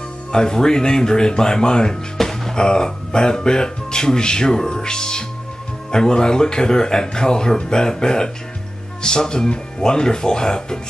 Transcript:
I've renamed her in my mind, Babette Toujours. And when I look at her and call her Babette, something wonderful happens.